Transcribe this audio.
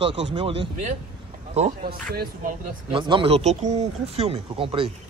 Com os meus ali. Tô? Conheço o maluco da Mas, não, mas eu tô com o filme que eu comprei.